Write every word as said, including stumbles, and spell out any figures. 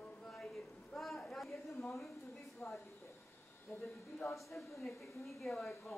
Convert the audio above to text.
Ovaj, dva, u jednom momentu vi shvatite da da bi bile odštampane te knjige o ekologiji,